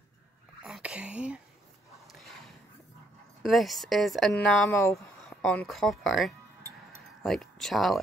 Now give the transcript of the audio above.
Okay. This is enamel on copper, like chalice.